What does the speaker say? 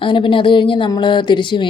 അങ്ങനെ പിന്നെ അത് കഴിഞ്ഞ് നമ്മൾ തിരിച്ച്.